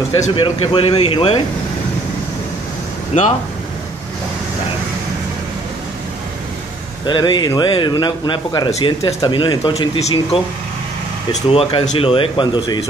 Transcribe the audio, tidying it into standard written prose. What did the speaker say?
¿Ustedes supieron qué fue el M19? ¿No? Claro. El M19, en una época reciente, hasta 1985, estuvo acá en Siloé cuando se hizo.